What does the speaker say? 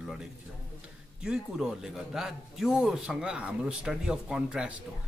लडेको थियो। त्यही कुरोहरूले गर्दा त्योसँग हाम्रो study of contrast हो।